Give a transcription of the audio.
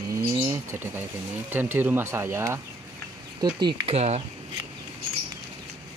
Ini jadi kayak gini. Dan di rumah saya itu tiga.